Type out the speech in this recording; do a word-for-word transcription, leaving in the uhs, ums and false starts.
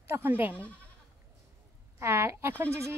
তখন দেয়নি। আর এখন যে।